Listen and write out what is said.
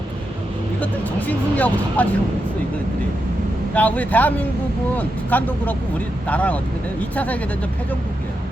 이것들 정신승리하고 자빠지고 있어, 이것들이. 자, 우리 대한민국은 북한도 그렇고 우리나라는 어떻게 돼요? 2차 세계대전 패전국이에요.